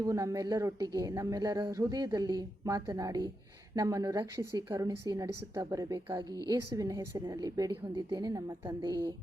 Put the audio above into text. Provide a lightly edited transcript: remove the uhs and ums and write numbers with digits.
ನಮ್ಮೆಲ್ಲರೊಟ್ಟಿಗೆ ನಮ್ಮೆಲ್ಲರ ಹೃದಯದಲ್ಲಿ ಮಾತನಾಡಿ ನಮ್ಮನ್ನು ರಕ್ಷಿಸಿ ಕರುಣಿಸಿ ನಡೆಸುತ್ತಾ ಬರಬೇಕಾಗಿ ಯೇಸುವಿನ ಹೆಸರಿನಲ್ಲಿ ಬೇಡಿ ಹೊಂದಿದ್ದೇನೆ ನಮ್ಮ ತಂದೆಯೇ.